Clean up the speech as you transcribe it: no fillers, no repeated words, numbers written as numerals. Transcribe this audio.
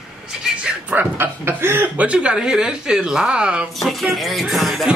Bro, but you gotta hear that shit live. Chicken every time that.